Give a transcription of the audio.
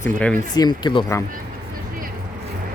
7 гривень 7 кілограм.